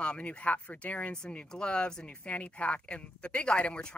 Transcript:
A new hat for Darren, some new gloves, a new fanny pack, and the big item we're trying